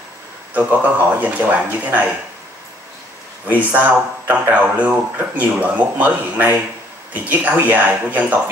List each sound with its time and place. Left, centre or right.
0.6 s speech: right
3.4 s speech: right